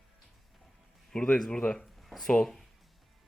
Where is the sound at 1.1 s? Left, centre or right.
Centre.